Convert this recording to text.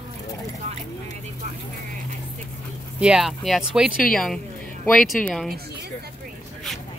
They've gotten her at 6 weeks. Yeah, it's way too young. Way too young. And she is separation anxiety.